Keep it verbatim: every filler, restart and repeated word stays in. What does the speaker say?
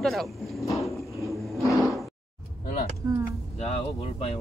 ଆଉ। ହେଲା, ଯାହା ହଉ ଭଲ ପାଇଁ।